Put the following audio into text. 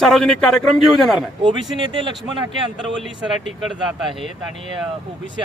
सार्वजनिक कार्यक्रम घेऊ देणार नाही. ओबीसी नेते लक्ष्मण हाके अंतरवाली सराटीकडे जात आहेत आणि ओबीसी.